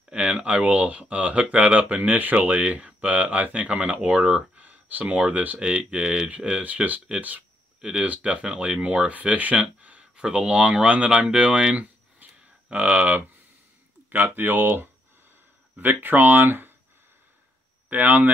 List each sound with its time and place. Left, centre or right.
0.1 s speech: centre; by 16.7 s right
17.8 s speech: right